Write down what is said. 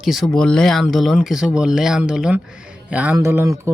কিছু বললেই আন্দোলন, কিছু বললেই আন্দোলন, আন্দোলন।